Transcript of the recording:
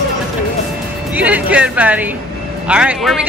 You did good, buddy. All right, where are we